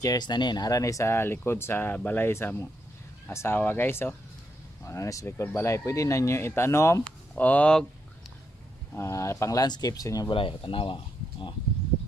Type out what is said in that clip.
Chairs na ni nara ni sa likod sa balay sa mo asawa, guys, oh. Ano ni sa likod balay, pwede na nyo itanom og pang landscape sa inyo balay. Tanawa, oh.